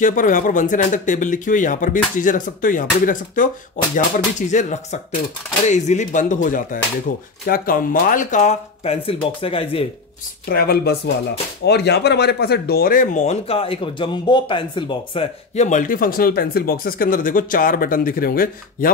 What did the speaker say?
के ऊपर यहाँ पर 1 से 9 तक टेबल लिखी हुई है, यहाँ पर भी चीजें रख सकते हो, यहाँ पर भी रख सकते हो और यहाँ पर भी चीजें रख सकते हो। अरे इजीली बंद हो जाता है। देखो क्या कमाल का पेंसिल बॉक्स है गाइस ये ट्रैवल बस वाला। और यहाँ पर हमारे पास है डोरेमोन का एक jumbo pencil box है। ये multi functional pencil box है। इसके अंदर देखो 4 बटन दिख रहे होंगे, यहाँ।